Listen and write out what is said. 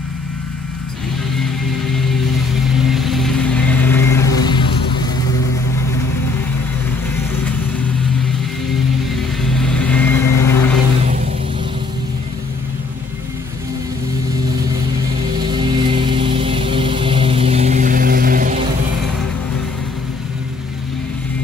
(no speech)